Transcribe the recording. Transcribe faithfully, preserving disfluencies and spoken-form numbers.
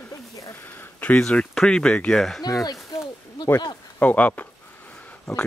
Big here. Trees are pretty big, yeah. They're... No, like go look Wait. up. Oh, up. Okay.